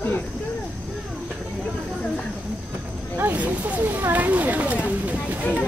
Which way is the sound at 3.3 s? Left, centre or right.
Right.